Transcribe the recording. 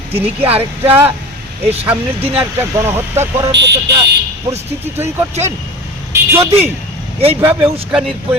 তিনি কি আরেকটা এই সামনের দিনে আরেকটা গণহত্যা করার মতো একটা পরিস্থিতি তৈরি করছেন? যদি এইভাবে উস্কানির।